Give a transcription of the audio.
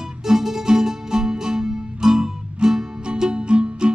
(no speech)